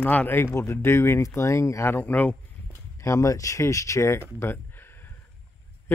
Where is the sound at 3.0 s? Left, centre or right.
Left.